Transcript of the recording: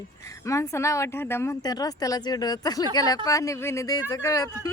माणसं नावं ठेवता, म्हणते रस्त्यालाच व्हिडिओ चालू केला, पाणी बिणी द्यायचं कळत.